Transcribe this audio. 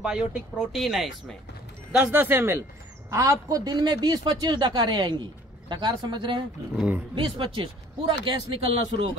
Biotic protein है इसमें 10-10 ml। आपको दिन में 20-25 डकारें आएंगी। डकार समझ रहे हैं? 20-25 पूरा गैस निकलना शुरू होगा।